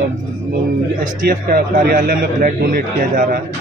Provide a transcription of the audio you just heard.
STF का कार्यालय में ब्लड डोनेट किया जा रहा है।